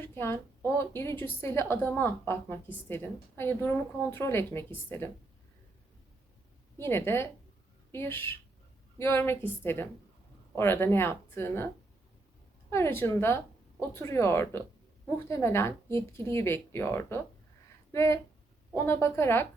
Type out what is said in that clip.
O iri cüsseli adama bakmak istedim. Hani durumu kontrol etmek istedim. Yine de bir görmek istedim orada ne yaptığını. Aracında oturuyordu. Muhtemelen yetkiliyi bekliyordu. Ve ona bakarak.